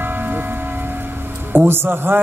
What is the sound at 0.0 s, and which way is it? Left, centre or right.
Music, right.